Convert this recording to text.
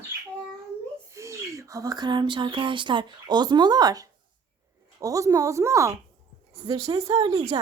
Kararmış. Hava kararmış arkadaşlar. Ozmolar. Ozmo, Ozmo. Size bir şey söyleyeceğim.